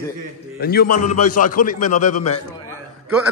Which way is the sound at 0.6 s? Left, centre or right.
Left.